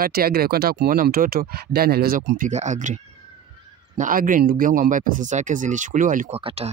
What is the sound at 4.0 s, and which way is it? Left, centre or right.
Speech, right.